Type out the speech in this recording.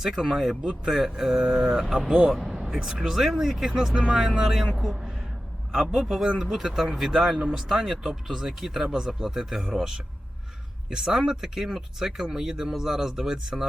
Мотоцикл має бути або ексклюзивний, яких у нас немає на ринку, або повинен бути там в ідеальному стані, тобто за який треба заплатити гроші. І саме такий мотоцикл ми їдемо зараз дивитися.